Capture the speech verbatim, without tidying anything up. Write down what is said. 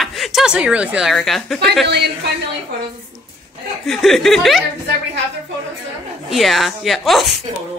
Tell us how you really feel, Erica. Five million, five million photos. Does everybody have their photos though? Yeah, yeah. Oh.